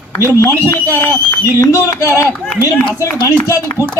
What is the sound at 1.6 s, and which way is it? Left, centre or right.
Speech, left.